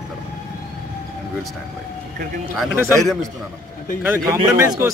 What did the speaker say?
And will stand by. ఆయన ధైర్యం ఇస్తున్నాను. కాంప్రమైజ్.